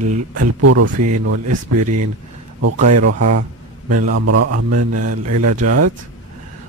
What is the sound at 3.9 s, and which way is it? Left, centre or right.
Speech, right.